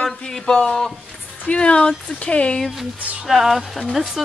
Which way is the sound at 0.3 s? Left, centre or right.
Centre.